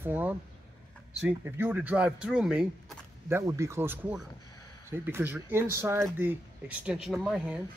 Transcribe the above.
Forearm. See, if you were to drive through me, that would be close quarter. See, because you're inside the extension of my hand.